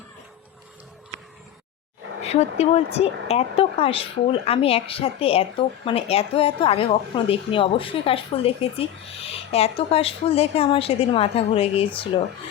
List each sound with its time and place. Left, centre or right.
2.2 s speech: left